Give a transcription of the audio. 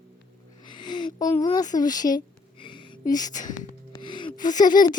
Oğlum bu nasıl bir şey? Üst. Bu sefer.